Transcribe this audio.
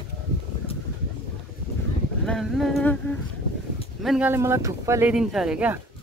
मेनकाले मलाई थुक्पा ल्याइदिन्छ अरे क्या।